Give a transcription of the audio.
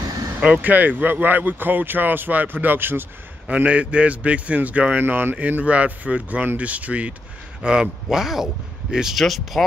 Okay, right with Cole Charles Wright Productions, and there's big things going on in Radford, Grundy Street. Wow, it's just